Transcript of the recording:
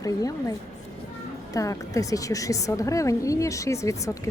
Приємний. Так, 1600 гривень і 6%.